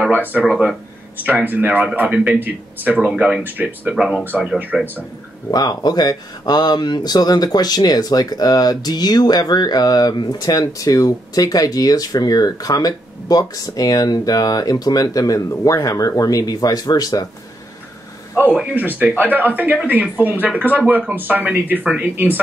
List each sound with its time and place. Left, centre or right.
0.1 s speech: right
0.4 s speech: centre
1.2 s speech: right
3.2 s speech: centre
3.4 s speech: right
3.9 s speech: centre
5.5 s speech: left
18.6 s speech: centre